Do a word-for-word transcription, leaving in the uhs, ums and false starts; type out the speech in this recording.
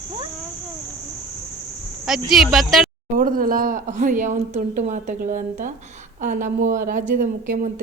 ಅಜ್ಜಿ ಬತ್ತ. ನೋಡಿದ್ರಲ್ಲ ಯಾವ ತುಂಟು ಮಾತುಗಳು ಅಂತ. ನಮ್ಮ ರಾಜ್ಯದ ಮುಖ್ಯಮಂತ್ರಿ.